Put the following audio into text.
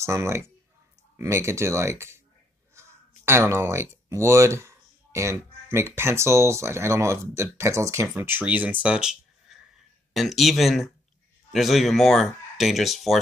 Some like make it to like, I don't know, like wood and make pencils. I don't know if the pencils came from trees and such. And even there's even more dangerous force.